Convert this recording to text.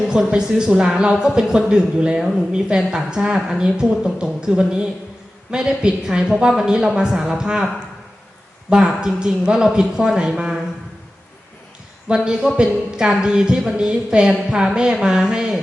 คนไปซื้อสุราเราก็เป็นคนดื่มอยู่แล้ว หนูมีแฟนต่างชาติ อันนี้พูดตรงๆ คือวันนี้ไม่ได้ปิดใคร เพราะว่าวันนี้เรามาสารภาพบาปจริง ๆ ว่าเราผิดข้อไหนมา วันนี้ก็เป็นการดีที่วันนี้แฟนพาแม่มาให้